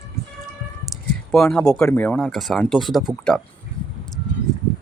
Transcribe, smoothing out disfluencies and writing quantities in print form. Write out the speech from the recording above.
पण हा बोकड मिळवणार कसा आणि तो सुद्धा फुकटात?